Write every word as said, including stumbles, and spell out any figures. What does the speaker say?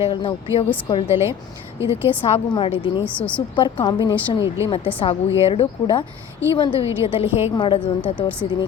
ಉಪಯೋಗಿಸ್ಕೊಳ್ದಲೇ ಇದಕ್ಕೆ ಸಾಗು ಮಾಡಿದ್ದೀನಿ. So super combination idli ಮತ್ತು ಸಾಗು ಎರಡೂ ಕೂಡ ಈ ಒಂದು ವಿಡಿಯೋದಲ್ಲಿ ಹೇಗೆ ಮಾಡೋದು ಅಂತ ತೋರಿಸಿದ್ದೀನಿ.